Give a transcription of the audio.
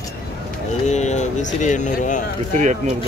அது விசிறி 800 ரூபா. விசிறி 800.